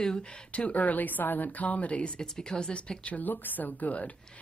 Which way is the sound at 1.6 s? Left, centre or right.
Left.